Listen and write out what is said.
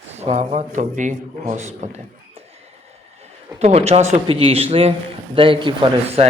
Слава Тобі, Господи. Того часу підійшли деякі фарисеї.